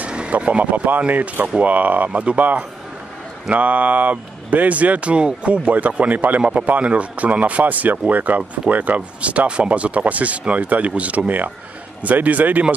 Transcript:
Tutakuwa Mapapani, tutakuwa Maduba, na base yetu kubwa itakuwa ni pale Mapapani, ndio tuna nafasi ya kuweka staff ambazo tutakuwa sisi tunahitaji kuzitumia zaidi zaidi.